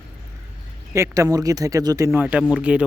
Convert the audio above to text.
একটা মুরগি থেকে যদি 9টা মুরগি।